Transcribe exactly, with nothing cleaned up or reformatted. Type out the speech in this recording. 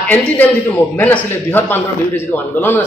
Anti Dame যিটো movement আছিলে, বৃহৎ বান্ধৰ বিৰুদ্ধে যিটো আন্দোলন।